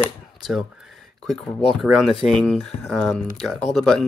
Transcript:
So, quick walk around the thing. Got all the buttons.